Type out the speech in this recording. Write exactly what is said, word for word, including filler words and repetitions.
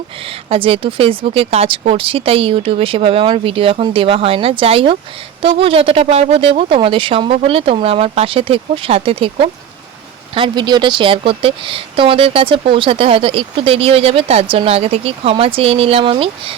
আর যেহেতু ফেসবুকে কাজ করছি, তাই ইউটিউবে সেভাবে আমার ভিডিও এখন দেওয়া হয় না। যাই হোক, তবুও যতটা পারবো দেবো। তোমাদের সম্ভব হলে তোমরা আমার পাশে থেকো, সাথে থেকো। আর ভিডিওটা শেয়ার করতে তোমাদের কাছে পৌঁছাতে হয়তো একটু দেরি হয়ে যাবে, তার জন্য আগে থেকেই ক্ষমা চেয়ে নিলাম আমি।